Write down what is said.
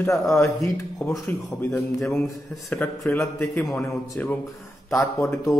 সেটা হিট অবশ্যই হবে এবং সেটা ট্রেলার দেখে মনে হচ্ছে। এবং তারপরে তো।